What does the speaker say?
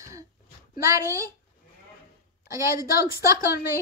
Maddie? Okay, the dog's stuck on me.